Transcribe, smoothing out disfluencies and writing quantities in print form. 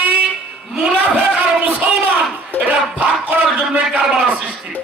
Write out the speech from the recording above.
মুনাফিক আর মুসলমান এটা ভাগ করার জন্য কারবালার সৃষ্টি।